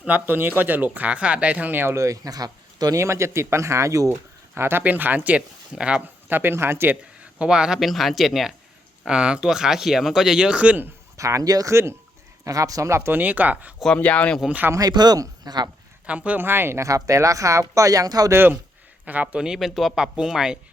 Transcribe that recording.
น็อตตัวนี้ก็จะหลบขาคาดได้ทั้งแนวเลยนะครับ ตัวนี้มันจะติดปัญหาอยู่ถ้าเป็นผาน7นะครับ ถ้าเป็นผาน7เพราะว่าถ้าเป็นผาน7เนี่ย ตัวขาเขี่ยมันก็จะเยอะขึ้น ผานเยอะขึ้น นะครับสำหรับตัวนี้ก็ความยาวเนี่ยผมทำให้เพิ่มนะครับทำเพิ่มให้นะครับ แต่ราคาก็ยังเท่าเดิมนะครับ ตัวนี้เป็นตัวปรับปรุงใหม่